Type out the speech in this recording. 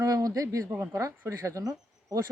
মধ্যে বীজ বপন করা সরিষার জন্য। অবশ্যই।